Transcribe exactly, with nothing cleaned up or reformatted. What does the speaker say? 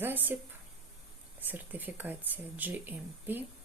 Засіб, сертифікація G M P.